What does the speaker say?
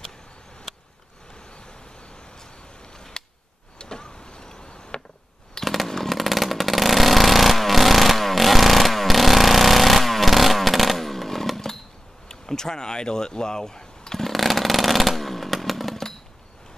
I'm trying to idle it low.